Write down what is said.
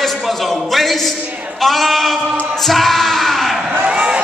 Was a waste of time.